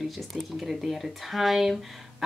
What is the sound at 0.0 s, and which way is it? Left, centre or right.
Speech, centre.